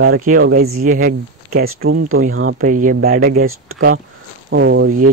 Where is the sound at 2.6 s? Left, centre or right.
Right.